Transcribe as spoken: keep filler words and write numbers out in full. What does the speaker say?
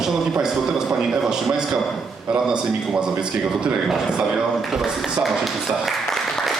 Szanowni Państwo, teraz pani Ewa Szymańska, radna Sejmiku Mazowieckiego. To tyle ją przedstawiam. Teraz sama się przedstawi.